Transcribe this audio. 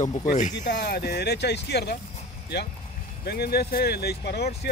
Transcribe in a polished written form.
Un poco que se quita de derecha a izquierda, ¿ya? Ven en ese el disparador.